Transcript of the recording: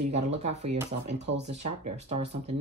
You got to look out for yourself and close this chapter. Start something new.